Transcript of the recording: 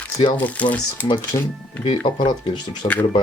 Siyah noktalarını sıkmak için bir aparat geliştirmişler. Böyle bayağı